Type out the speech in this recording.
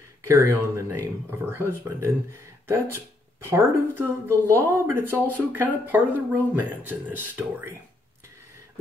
carry on the name of her husband. And that's part of the law, but it's also kind of part of the romance in this story.